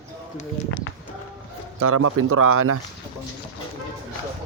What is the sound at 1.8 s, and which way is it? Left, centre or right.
Speech, right.